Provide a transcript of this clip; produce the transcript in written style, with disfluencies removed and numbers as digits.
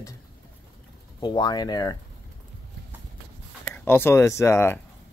Hawaiian Air. Also, this.